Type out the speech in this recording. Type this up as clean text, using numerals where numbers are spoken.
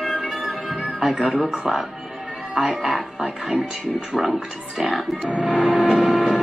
I go to a club. I act like I'm too drunk to stand.